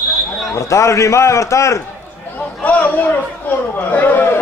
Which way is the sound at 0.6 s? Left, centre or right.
Left.